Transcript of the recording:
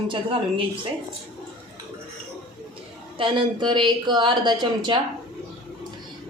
चमच्यात घालून घ्यायचं आहे. त्यानंतर एक अर्धा चमचा.